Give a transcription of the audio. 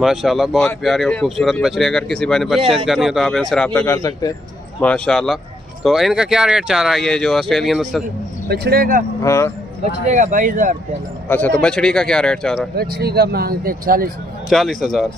माशाअल्लाह बहुत प्यारे और खूबसूरत बछड़े। अगर किसी भाई ने परचेज करनी हो तो आप इनसे राब्ता कर सकते हैं माशाअल्लाह। तो इनका क्या रेट चल रहा है ये जो ऑस्ट्रेलियन नस्ल? बछड़े का? हाँ, बछड़े का 22,000 रुपया। अच्छा, तो बछड़ी का क्या रेट चल रहा है? बछड़ी का मांगते 40,000।